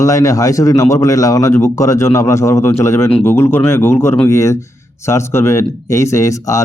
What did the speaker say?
অনলাইনে high security number plate লাগানোর বুক করার জন্য আপনারা সবার প্রথমে চলে যাবেন গুগল ক্রোমে। গুগল ক্রোমে গিয়ে সার্চ করবেন HSR।